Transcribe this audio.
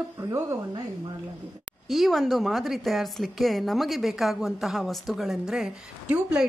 ಪ್ರಯೋಗವನ್ನು ಇಲ್ಲಿ ಮಾಡಲಾಗಿದೆ. ಈ ಒಂದು ಮಾದರಿ ತಯಾರಿಸಲಿಕ್ಕೆ ನಮಗೆ ಬೇಕಾಗುವಂತಹ ವಸ್ತುಗಳೆಂದರೆ ಟ್ಯೂಬ್ಲೈಟ್.